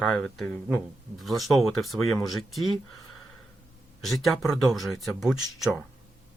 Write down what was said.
Ну, влаштовувати в своєму житті. Життя продовжується, будь-що.